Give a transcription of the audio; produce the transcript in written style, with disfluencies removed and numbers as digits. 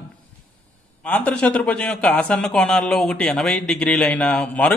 సమాంతర చతుర్భుజం యొక్క ఆసన్న కోణాల్లో ఒకటి 80 డిగ్రీలైనా మరొక